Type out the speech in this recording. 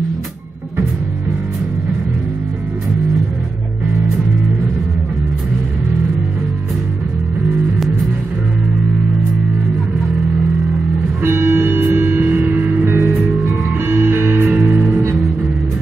(no speech)